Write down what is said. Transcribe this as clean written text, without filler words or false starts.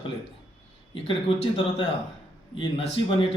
చెప్పలేదు. ఇక్కడికి వచ్చిన తర్వాత ఈ నసీబ్ అనేటువంటి.